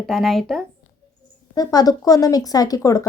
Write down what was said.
കിട്ടാനായിട്ട്. ഇത് പതുക്കെ ഒന്ന് മിക്സാക്കി കൊടുക്കണം.